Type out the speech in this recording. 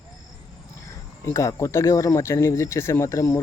ఇంకా కొత్తగా ఎవరు మా ఛానల్ని విజిట్ చేస్తే మాత్రం.